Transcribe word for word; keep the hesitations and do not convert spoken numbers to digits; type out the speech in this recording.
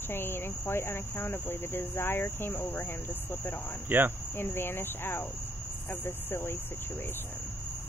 Chain, and quite unaccountably the desire came over him to slip it on. Yeah. And vanish out of the silly situation.